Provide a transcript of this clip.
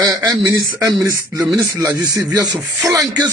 Un ministre, le ministre de la Justice vient se flanquer.